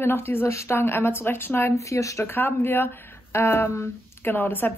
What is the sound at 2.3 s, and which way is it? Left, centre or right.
Speech, left.